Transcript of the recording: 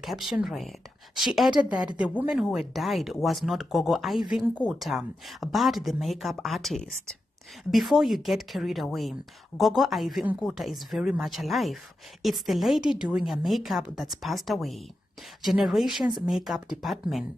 Caption read. She added that the woman who had died was not Gogo Ivy Nkutha, but the makeup artist. Before you get carried away, Gogo Ivy Nkutha is very much alive. It's the lady doing her makeup that's passed away. Generations Makeup Department.